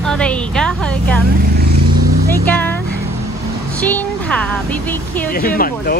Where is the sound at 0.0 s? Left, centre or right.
Centre.